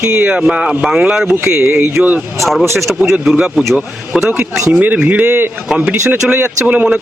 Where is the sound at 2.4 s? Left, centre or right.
Centre.